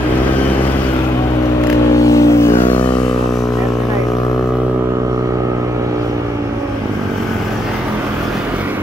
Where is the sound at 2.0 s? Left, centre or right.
Left.